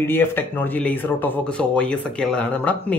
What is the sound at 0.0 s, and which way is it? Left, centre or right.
A woman's voice, centre.